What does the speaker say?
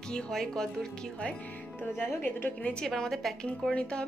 কি হয়, কতদূর কি হয়। তো যাই হোক, এ দুটো কিনেছি, এবার আমাদের প্যাকিং করে নিতে হবে।